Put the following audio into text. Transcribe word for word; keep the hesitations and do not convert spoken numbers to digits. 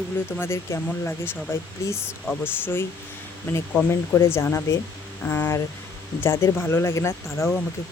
এগুলো তোমাদের কেমন লাগে সবাই প্লিজ অবশ্যই মানে কমেন্ট করে জানাবে। আর যাদের ভালো লাগে না তারাও আমাকে।